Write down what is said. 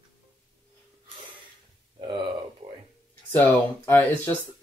Oh boy. So it's just.